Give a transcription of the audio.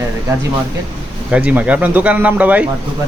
Gazi market. Gazi market. আপনার দোকানের নামটা ভাই? আমার দোকান।